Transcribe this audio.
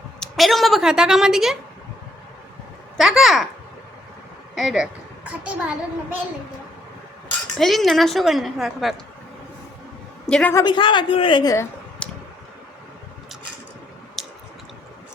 এরকম ভাবে খা, তাকা আমার দিকে তাকা, এই দেখ। খাতে ভালো না, ফেলে দেবো। ফেলিন না, নষ্ট করিস না, রাখ রাখ। যেটা খাবি খা, বাকিগুলো রেখে দে।